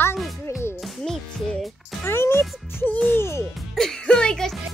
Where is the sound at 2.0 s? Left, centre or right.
Left.